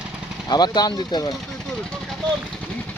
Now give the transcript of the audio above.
আবার টান দিতে পারে।